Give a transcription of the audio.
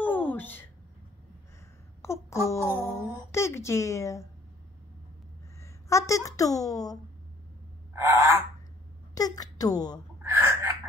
Ку-ку, ты где? А ты кто? Ты кто?